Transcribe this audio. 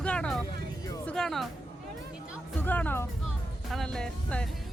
സുഖാണോ? സുഖാണോ? സുഖാണോ? ആണല്ലേ?